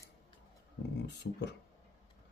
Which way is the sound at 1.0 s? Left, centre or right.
Left.